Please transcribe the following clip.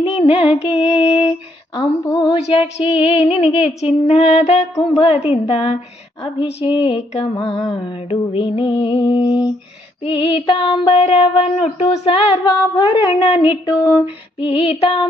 ನಿನಗೆ, ಅಂಬುಜಾಕ್ಷಿ ನಿನಗೆ ಚಿನ್ನದ ಕುಂಭದಿಂದ ಅಭಿಷೇಕ ಮಾಡುವೆನೆ. ಪೀತಾಂಬರವನ್ನುಟ್ಟು ಸರ್ವಾಭರಣ ನಿಟ್ಟು.